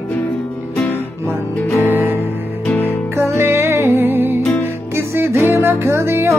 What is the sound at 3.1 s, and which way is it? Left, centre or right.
Music, right.